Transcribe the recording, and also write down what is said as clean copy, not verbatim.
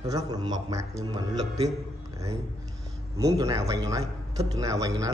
Nó rất là mộc mạc nhưng mà nó lực tiếng. Đấy. Muốn chỗ nào vành chỗ đấy, thích chỗ nào vành chỗ đấy.